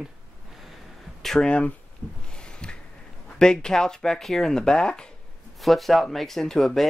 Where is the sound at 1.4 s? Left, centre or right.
Left.